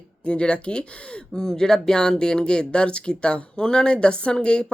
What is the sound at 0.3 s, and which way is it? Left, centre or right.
Speech, left.